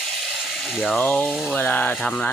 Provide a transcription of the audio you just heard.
เดี๋ยวเวลาทำร้าน